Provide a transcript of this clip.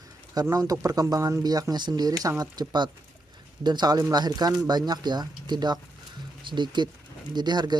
Karena untuk perkembangan biaknya sendiri sangat cepat dan sekali melahirkan banyak ya, tidak sedikit. Jadi harga.